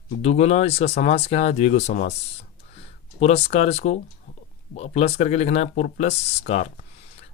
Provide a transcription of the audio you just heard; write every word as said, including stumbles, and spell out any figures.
दुगुना इसका समास क्या है? द्विगु समास। पुरस्कार, इसको प्लस करके लिखना है, पुर प्लस कार।